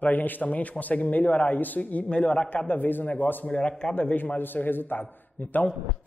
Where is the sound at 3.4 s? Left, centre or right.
Left.